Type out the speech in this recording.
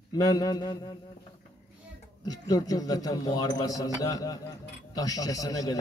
Mən 44 gün Vətən müharibəsində Daşkəsənə qədər.